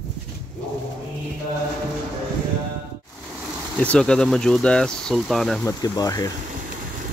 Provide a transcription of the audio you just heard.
इस वक्त मौजूद है सुल्तान अहमद के बाहर।